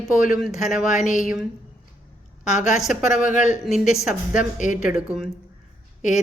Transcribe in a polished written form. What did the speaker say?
പോലും ധനവാനെയും. ആകാശപ്പറവകൾ നിന്റെ ശബ്ദം ഏറ്റെടുക്കും.